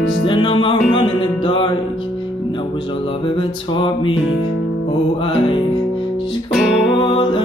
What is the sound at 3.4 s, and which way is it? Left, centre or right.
Music, left.